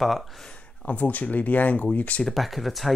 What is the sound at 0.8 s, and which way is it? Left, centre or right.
Speech, left.